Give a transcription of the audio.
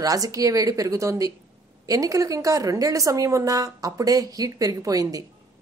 రాజకీయ వేడి పెరుగుతోంది. ఎన్నికలకు ఇంకా 2 ఏళ్ల సమయం ఉన్నా అప్పుడే హీట్ పెరిగిపోయింది.